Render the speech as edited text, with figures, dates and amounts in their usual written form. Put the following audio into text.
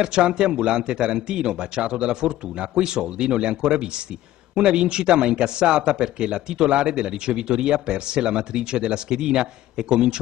Commerciante ambulante tarantino, baciato dalla fortuna, quei soldi non li ha ancora visti. Una vincita mai incassata perché la titolare della ricevitoria perse la matrice della schedina e cominciò.